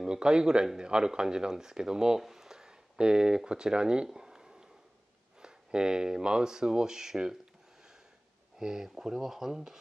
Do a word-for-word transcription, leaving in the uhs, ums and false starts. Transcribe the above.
向かいぐらいにねある感じなんですけども、えー、こちらに、えー、マウスウォッシュ、えー、これはハンド